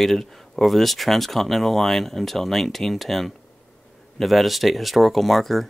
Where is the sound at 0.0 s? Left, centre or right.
Centre.